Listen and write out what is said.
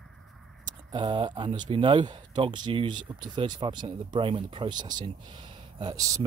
And as we know, dogs use up to 35% of the brain when they're processing smell.